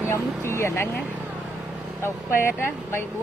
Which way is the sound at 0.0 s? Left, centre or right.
Left.